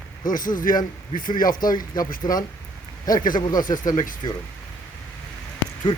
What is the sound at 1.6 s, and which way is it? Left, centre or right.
Speech, left.